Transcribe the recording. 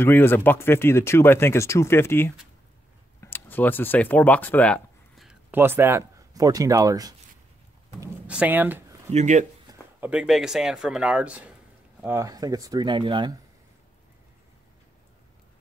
Degree was $1.50. The tube, I think, is $2.50. So let's just say $4 for that. Plus that, $14. Sand, you can get a big bag of sand from Menards. I think it's $3.99.